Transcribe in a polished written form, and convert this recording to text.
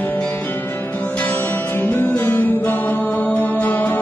To move on.